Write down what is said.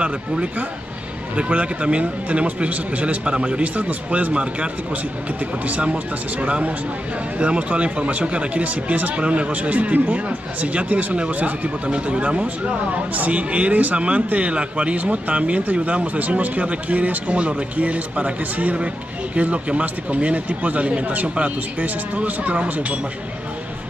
La República. Recuerda que también tenemos precios especiales para mayoristas. Nos puedes marcar, que te cotizamos, te asesoramos, te damos toda la información que requieres si piensas poner un negocio de este tipo. Si ya tienes un negocio de este tipo, también te ayudamos. Si eres amante del acuarismo, también te ayudamos. Te decimos qué requieres, cómo lo requieres, para qué sirve, qué es lo que más te conviene, tipos de alimentación para tus peces, todo eso te vamos a informar.